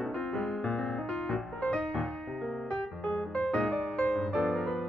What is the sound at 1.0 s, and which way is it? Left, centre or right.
Music, centre.